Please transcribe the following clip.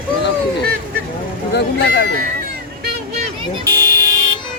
मला फुले. तुझा कुठला कार्ड आहे?